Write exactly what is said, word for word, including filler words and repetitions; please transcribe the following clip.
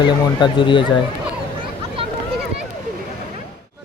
মনটা জুড়িয়ে যায়।